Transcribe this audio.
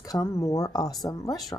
Come more awesome restaurants.